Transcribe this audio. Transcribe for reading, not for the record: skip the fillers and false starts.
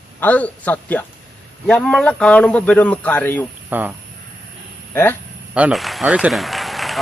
അത് സത്യ. ഞമ്മളെ കാണുമ്പോ ഇവരൊന്ന് കരയും. അതുണ്ടോ, അതൊക്കെ ശരിയാണ്.